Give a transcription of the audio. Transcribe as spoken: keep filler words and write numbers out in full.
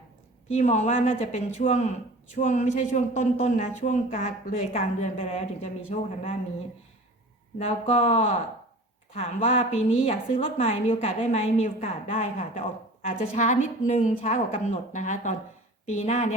พี่มองว่าน่าจะเป็นช่วงช่วงไม่ใช่ช่วงต้นๆนะช่วงกลางเลยกลางเดือนไปแล้วถึงจะมีโชคทางด้านนี้ แล้วก็ ถามว่าปีนี้อยากซื้อรถใหม่มีโอกาสได้ไหมมีโอกาสได้ค่ะ แต่ออกอาจจะช้านิดนึงช้ากว่ากำหนดนะคะ ตอนปีหน้านี้